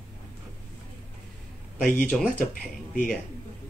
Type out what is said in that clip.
第二種咧就平啲嘅。